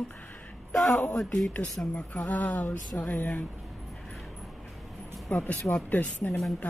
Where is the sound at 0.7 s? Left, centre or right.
Centre.